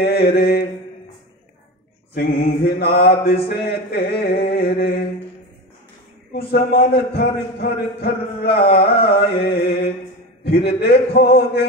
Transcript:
तेरे, सिंहनाद से तेरे, दुश्मन थर थर थर्राए, फिर देखोगे।